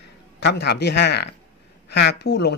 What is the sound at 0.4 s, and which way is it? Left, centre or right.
Speech, left.